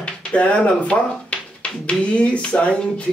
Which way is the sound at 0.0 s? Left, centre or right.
Centre.